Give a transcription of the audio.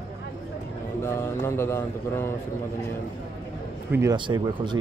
No, non da tanto, però non ho firmato niente. Quindi la segue così.